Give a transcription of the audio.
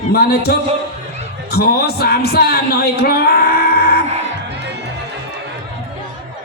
มาในชุด ขอสามซ่าหน่อยครับ